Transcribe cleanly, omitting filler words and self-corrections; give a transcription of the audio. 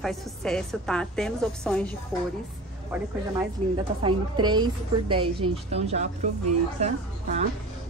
Faz sucesso, tá? Temos opções de cores. Olha que coisa mais linda, tá saindo 3 por 10, gente. Então já aproveita, tá?